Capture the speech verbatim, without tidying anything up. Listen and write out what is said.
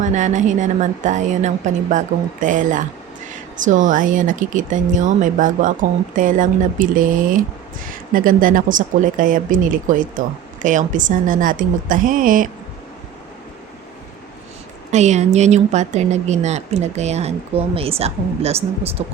Mananahi na naman tayo ng panibagong tela. So, ayan, nakikita nyo, may bago akong telang nabili. Naganda na ako sa kulay kaya binili ko ito. Kaya umpisa na nating magtahi. Ayan, yan yung pattern na gina, pinagayahan ko. May isa akong blouse na gusto ko.